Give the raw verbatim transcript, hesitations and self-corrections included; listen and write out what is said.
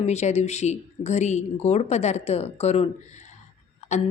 दिवशी घरी गोड पदार्थ करून.